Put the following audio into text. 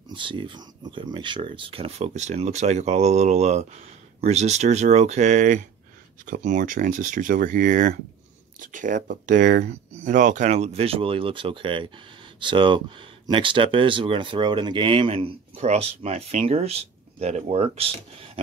Let's see if, okay, make sure it's kind of focused in. Looks like all the little resistors are okay. There's a couple more transistors over here. There's a cap up there. It all kind of visually looks okay. So next step is we're going to throw it in the game and cross my fingers that it works.